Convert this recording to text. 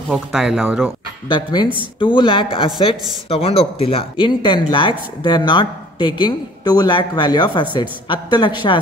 ಹೋಗ್ತಾ ಇಲ್ಲ ಅವರು. That means 2 lakh assets ತಗೊಂಡು ಹೋಗ್ತಿಲ್ಲ. In 10 lakhs they are not taking 2 lakh value of assets. 10 lakh.